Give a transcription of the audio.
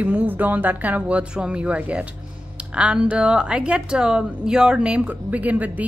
Moved on, that kind of words from you I get. And I get your name could begin with D.